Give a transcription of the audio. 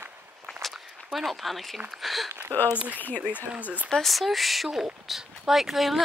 We're not panicking. But I was looking at these houses. They're so short. Like, they look